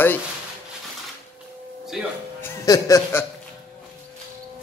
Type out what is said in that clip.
Hey. See you.